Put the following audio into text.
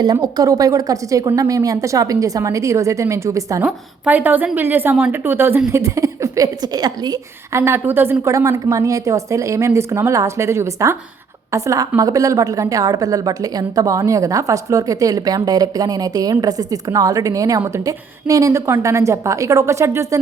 వెళ్ళాం. ఒక్క రూపాయి కూడా ఖర్చు చేయకుండా మేము ఎంత షాపింగ్ చేసాం అనేది ఈ రోజైతే మేము చూపిస్తాను. 5000 బిల్ చేసాము అంటే 2000 అయితే పే చేయాలి. అండ్ ఆ 2000 కూడా మనకి మనీ అయితే వస్తాయి. ఏమేమి తీసుకున్నామో లాస్ట్లో అయితే చూపిస్తా. అసలు మగపిల్లల బట్టల కంటే ఆడపిల్లల బట్టలు ఎంత బాగున్నాయో కదా. ఫస్ట్ ఫ్లోర్కి అయితే వెళ్ళిపోయాం డైరెక్ట్గా. నేనైతే ఏం డ్రెస్సెస్ తీసుకున్నా ఆల్రెడీ నేనే అమ్ముతుంటే నేను ఎందుకు కొంటానని చెప్పా. ఇక్కడ ఒక షర్ట్ చూస్తే.